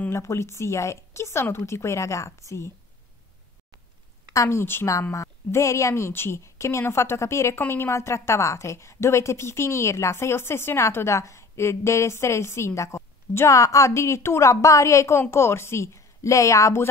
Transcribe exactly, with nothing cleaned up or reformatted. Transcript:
La polizia e chi sono tutti quei ragazzi? Amici, mamma, veri amici, che mi hanno fatto capire come mi maltrattavate. Dovete finirla, sei ossessionato da eh, essere il sindaco. Già, addirittura bari ai concorsi. Lei ha abusato.